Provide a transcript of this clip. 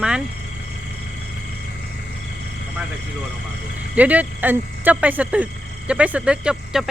มาณ ประมาณจักกิโลเนาะบางตัว เดี๋ยวเดี๋ยวเจะไปสตึก จะไปสตึกจะไป